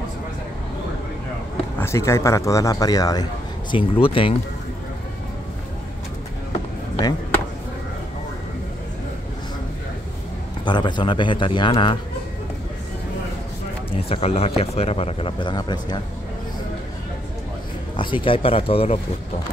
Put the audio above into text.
Así que hay para todas las variedades. Sin gluten. ¿Ven? Para personas vegetarianas. Voy a sacarlas aquí afuera para que las puedan apreciar. Así que hay para todos los gustos.